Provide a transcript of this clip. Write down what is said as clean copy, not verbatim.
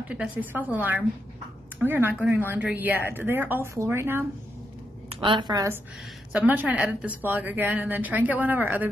Update besties, false alarm. We are not going laundry yet. They are all full right now. Well, that for us. So I'm gonna try and edit this vlog again and then try and get one of our other